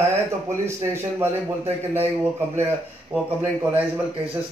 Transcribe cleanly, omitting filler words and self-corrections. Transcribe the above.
है तो police station वाले बोलते हैं कि नहीं, वो complaint cognizable cases.